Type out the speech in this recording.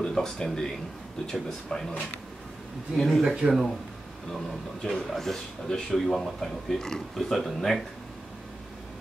The dog standing to check the spinal. You think any fracture, no? No. I just show you one more time, okay? So it's like the neck.